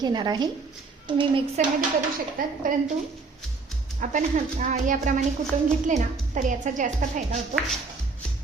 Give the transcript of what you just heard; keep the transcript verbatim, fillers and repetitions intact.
घेणार आहे. तुम्ही मिक्सरमध्ये करू शकतात, परंतु आपण हा याप्रमाणे कुटून घेतले ना तर याचा जास्त फायदा होतो.